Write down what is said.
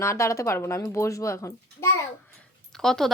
আর দাঁড়াতে পারবো না, আমি বসবো এখন। দাঁড়াও। কত?